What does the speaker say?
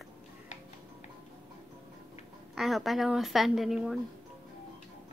I hope I don't offend anyone.